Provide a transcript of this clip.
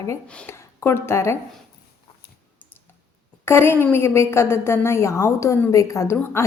ಹಾಗೆ ಕೊಡ್ತಾರೆ. ಕರಿ ನಿಮಗೆ ಬೇಕಾದದ್ದನ್ನು ಯಾವುದನ್ನು ಬೇಕಾದರೂ.